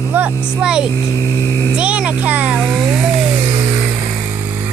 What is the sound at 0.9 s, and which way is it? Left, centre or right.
Speech, left.